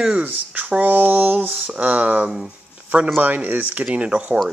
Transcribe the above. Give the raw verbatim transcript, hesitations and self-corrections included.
News, trolls. Um, a friend of mine is getting into horror.